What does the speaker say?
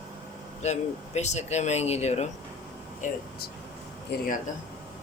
Ben 5 dakika hemen geliyorum. Evet. Geri geldi.